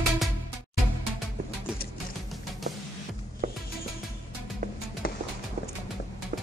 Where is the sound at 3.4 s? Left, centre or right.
Right.